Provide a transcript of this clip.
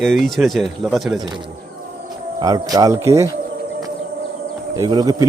এই ছেড়েছে, লতা ছেড়েছে। আর কালকে এগুলোকে।